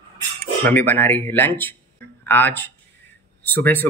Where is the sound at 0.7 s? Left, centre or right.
Centre.